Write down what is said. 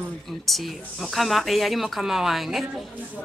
Nti mukama eyali mukama wange.